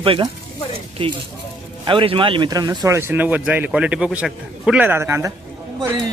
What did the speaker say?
रुपये का? ठीक आहे. ॲव्हरेज माल आहे मित्रांनो, 1690 जाईल. क्वालिटी बघू शकता. कुठला आहे दादा कांदा?